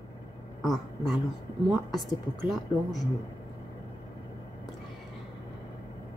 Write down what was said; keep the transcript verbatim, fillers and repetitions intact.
Ah, bah alors, moi, à cette époque-là, l'orange...